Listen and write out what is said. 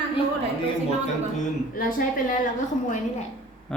นี่หมดกลางคืน เราใช้ไปแล้วเราก็ขโมยนี่แหละ